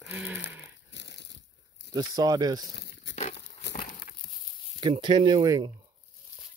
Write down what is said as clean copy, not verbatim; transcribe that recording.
Just saw this. Continuing.